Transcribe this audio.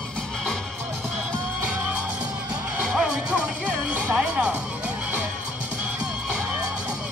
All right, we going again. Sign out.